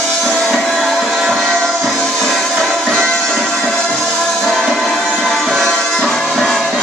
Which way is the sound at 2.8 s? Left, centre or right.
Centre.